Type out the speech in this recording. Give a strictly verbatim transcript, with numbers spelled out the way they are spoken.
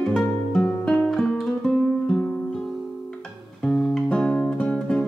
(no speech)